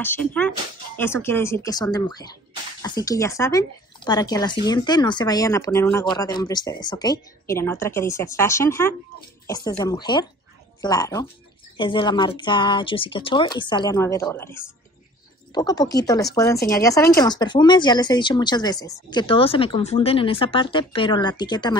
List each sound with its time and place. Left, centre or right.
0.0 s speech: centre
16.5 s speech: left
16.8 s speech: centre